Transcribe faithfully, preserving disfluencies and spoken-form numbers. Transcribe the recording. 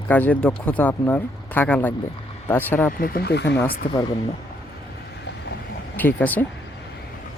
কাজের দক্ষতা আপনার থাকা লাগবে, তাছাড়া আপনি কিন্তু এখানে আসতে পারবেন না। ঠিক আছে।